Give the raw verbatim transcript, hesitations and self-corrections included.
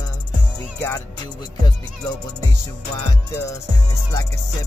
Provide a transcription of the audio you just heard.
We gotta do it cause we global nationwide thugs. It's like I said.